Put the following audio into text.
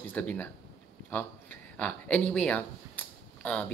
Mr. Bean 啊，好啊，anyway 啊。